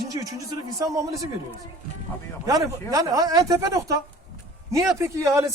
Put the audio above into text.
İkinci, üçüncü sınıf insan muamelesi görüyoruz. Yani en tepe nokta. Niye peki ihale?